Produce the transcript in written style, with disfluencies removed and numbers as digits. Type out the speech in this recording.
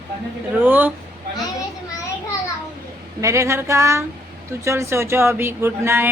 रू. मैं तुम्हारे घर आऊंगी. मेरे घर का? तू चल सो जाओ अभी, गुड नाइट.